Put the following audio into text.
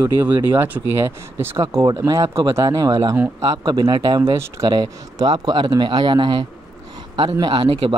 Video आ चुकी है जिसका कोड मैं आपको बताने वाला हूं। आपका बिना टाइम वेस्ट करे तो आपको अर्न में आ जाना है। अर्न में आने के बाद।